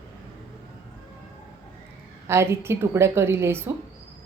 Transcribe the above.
આ રીતથી ટુકડા કરી લઈશું.